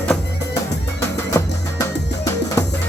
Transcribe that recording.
(no speech)